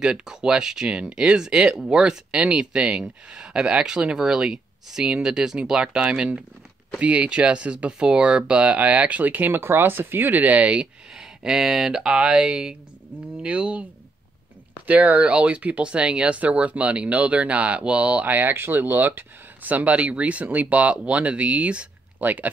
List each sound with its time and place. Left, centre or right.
0.0 s speech: centre
14.9 s speech: centre